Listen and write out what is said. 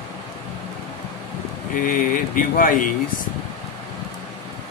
A device.